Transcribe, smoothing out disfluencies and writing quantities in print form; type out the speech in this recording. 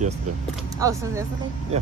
Yesterday. Oh, since yesterday? Yeah.